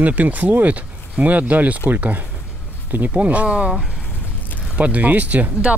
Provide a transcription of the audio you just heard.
На Pink Floyd мы отдали сколько? Ты не помнишь? По 200? Да,